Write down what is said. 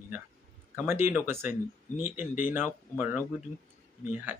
Kamar dai yadda kuka sani, ni ɗin dai naku Umar Nagudu mai haɗa.